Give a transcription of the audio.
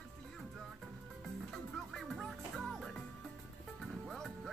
To you, Doc. You built me rock solid. Well,